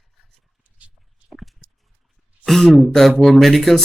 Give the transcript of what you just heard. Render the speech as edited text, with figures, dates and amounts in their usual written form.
তারপর মেডিকেল।